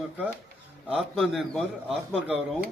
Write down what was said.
యొక్క ఆత్మనిర్భర్, ఆత్మగౌరవం.